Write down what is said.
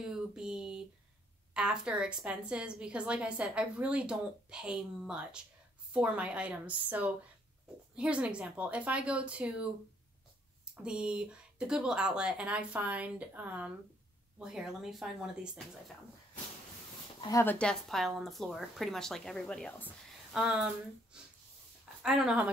To be after expenses, because like I said, I really don't pay much for my items. So here's an example. If I go to the Goodwill outlet and I find, well, here, let me find one of these things I found. I have a death pile on the floor, pretty much like everybody else. I don't know how much.